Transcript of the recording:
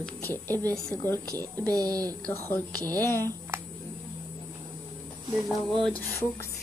בסגול, בכחול כהה, בוורוד פוקס.